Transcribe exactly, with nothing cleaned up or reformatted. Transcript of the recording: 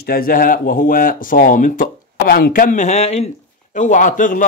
اجتازها وهو صامت. طبعا كم هائل، اوعى تغلط.